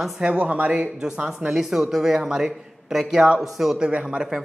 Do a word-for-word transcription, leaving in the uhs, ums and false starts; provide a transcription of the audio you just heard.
है वो हमारे जो सांस नली से होते हुए हमारे ट्रेकिया, उससे होते हुए हमारे।